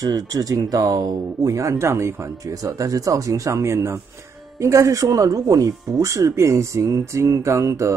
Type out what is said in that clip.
是致敬到雾隐暗战的一款角色，但是造型上面呢，应该是说呢，如果你不是变形金刚的。